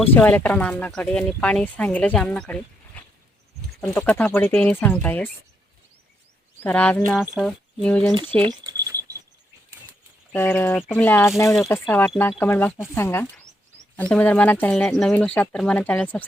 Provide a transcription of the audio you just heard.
पाऊस येवायला करा आमनाकडे आणि पाणी सांगेलच आमनाकडे, पण तो कथा पडी ते नाही सांगता येस. तर आज ना असं नियोजन शे. तर तुम्हाला आज नाही व्हिडिओ कसा वाटणार कमेंट बॉक्समध्ये सांगा. आणि तुम्ही जर मना चॅनल नवीन असाल तर मना चॅनल सबस्क्राईब.